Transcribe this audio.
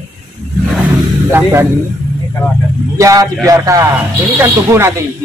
Kita bahan ini. Kalau ada ya dibiarkan. Ini kan tumbuh nanti.